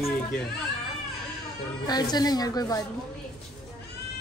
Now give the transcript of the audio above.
ये क्या है? चलें यार, कोई बात नहीं।